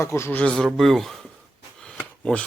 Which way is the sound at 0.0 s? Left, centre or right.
Left.